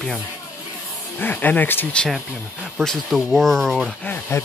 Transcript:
NXT Champion versus the World.